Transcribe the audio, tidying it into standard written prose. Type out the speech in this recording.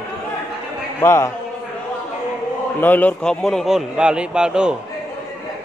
បាទ ណយលោតគ្រាប់មុនបងប្អូនបាទលីបាល់ដូ។